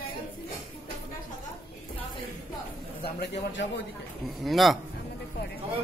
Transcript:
আমরা কি আবার যাবো ওইদিকে? না। আমাদের পরে।